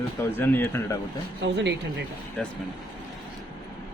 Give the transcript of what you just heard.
1800 ಆಗುತ್ತೆ. 1800. Yes madam.